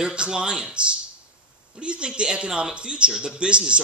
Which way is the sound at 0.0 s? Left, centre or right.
Centre.